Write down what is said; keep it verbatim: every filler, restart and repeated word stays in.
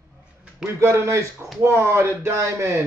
We've got a nice quad diamond.